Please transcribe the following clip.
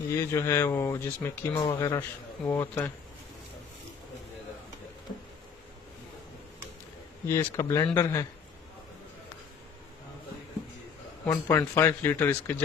ये जो है वो जिसमें कीमा वगैरह वो होता है। ये इसका ब्लेंडर है, 1.5 लीटर इसके।